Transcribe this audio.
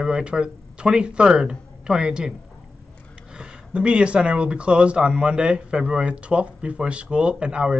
February 23rd, 2018. The Media Center will be closed on Monday, February 12th before school an hour.